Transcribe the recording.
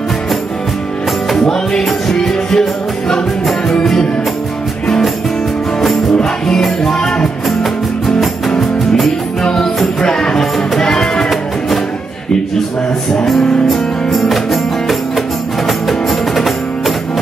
One little trip just floating down the river. Well, I can't lie, it's no surprise. You're just my size.